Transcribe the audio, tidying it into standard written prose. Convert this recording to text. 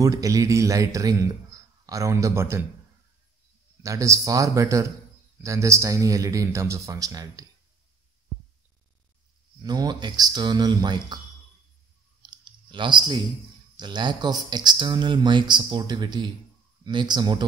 Good LED light ring around the button. That is far better than this tiny LED in terms of functionality. No external mic. Lastly, the lack of external mic supportivity makes the Moto